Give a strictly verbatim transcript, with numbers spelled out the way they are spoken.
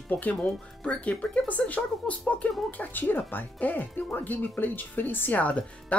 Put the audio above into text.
Pokémon. Por quê? Porque você joga com os Pokémon que atira, pai. É, tem uma gameplay diferenciada, tá?